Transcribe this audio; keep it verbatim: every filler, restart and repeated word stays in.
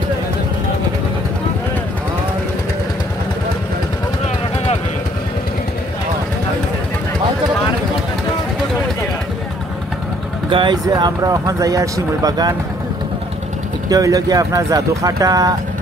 Guys, আমরা এখন যাই আর শিমুল বাগান। এটা হইল গিয়ে আপনার জাদুকাটা।